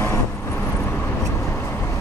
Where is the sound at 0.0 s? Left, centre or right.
Left.